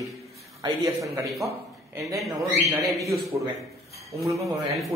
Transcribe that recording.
Ideas கிடைக்கும். And then நான் நிறைய வீடியோஸ் போடுவேன், உங்களுக்கும் ஹெல்ப்ஃபுல்.